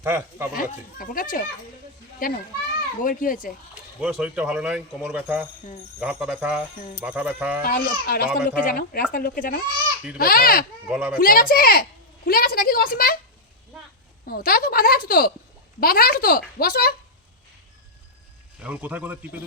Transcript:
হ্যাঁ, কাপড় কাচ্ছি। কাপড় কাচ্ছ কেন? বউয়ের কি হয়েছে? বউয়ের শরীরটা ভালো নাই, কোমর ব্যথা, গা হাত পা ব্যথা, মাথা ব্যথা, আর রাস্তার লোককে জানাও, রাস্তার লোককে জানাও। পিঠ ব্যথা, গলা ব্যথা। খুলে গেছে, খুলে গেছে নাকি গো অসীম ভাই? ও, তাহলে তো বাধা আছে তো, বাধা আছে তো, বসো। এখন কোথায় কোথায় টিপে।